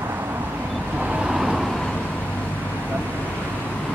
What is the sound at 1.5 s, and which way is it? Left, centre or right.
Vehicle, centre.